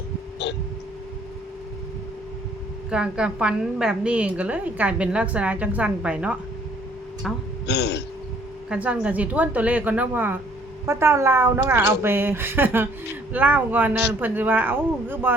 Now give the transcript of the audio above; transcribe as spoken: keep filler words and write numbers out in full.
ก็ก็ฝันแบบนี้ก็เลยกลายเป็นลักษณะจังสั้นไปเนาะ เอ้า อืม คันสั้นก็สิทวนตัวเลขก่อนเนาะพ่อพ่อเต้าลาวเนาะค่ะเอาไป ลาวก่อนนะเพิ่นสิว่าเอ้าคือบ่